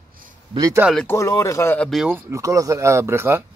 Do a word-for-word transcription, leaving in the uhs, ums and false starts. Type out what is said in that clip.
בליטה לכל אורך הביוב, לכל אורך הבריכה.